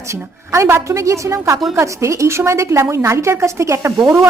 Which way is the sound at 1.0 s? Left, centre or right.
Right.